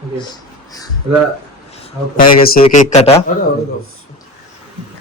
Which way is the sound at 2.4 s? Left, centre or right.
Centre.